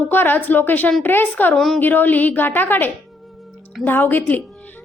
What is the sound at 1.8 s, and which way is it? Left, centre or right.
A woman's voice, left.